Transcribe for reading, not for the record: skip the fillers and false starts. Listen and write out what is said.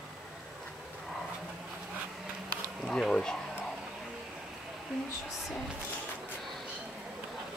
Que dia é hoje? 27.